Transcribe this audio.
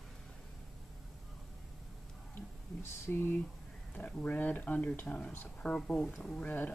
You see that red undertone. It's a purple with a red